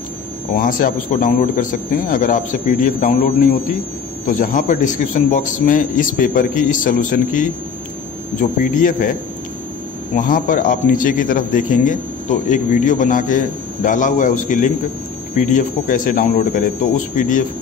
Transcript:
वहाँ से आप उसको डाउनलोड कर सकते हैं। अगर आपसे PDF download नहीं होती तो जहाँ पर डिस्क्रिप्शन बॉक्स में इस पेपर की, इस सोल्यूशन की जो PDF है, वहाँ पर आप नीचे की तरफ देखेंगे तो एक वीडियो बना के डाला हुआ है, उसकी लिंक, PDF को कैसे डाउनलोड करें, तो उस PDF।